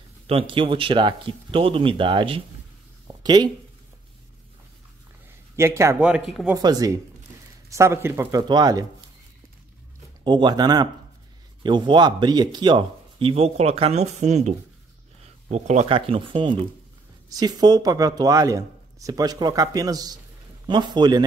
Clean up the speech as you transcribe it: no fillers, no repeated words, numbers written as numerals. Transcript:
Então aqui eu vou tirar aqui toda a umidade, ok? E aqui agora, o que que eu vou fazer? Sabe aquele papel toalha? Ou guardanapo? Eu vou abrir aqui, ó, e vou colocar no fundo. Vou colocar aqui no fundo. Se for o papel toalha, você pode colocar apenas uma folha, né?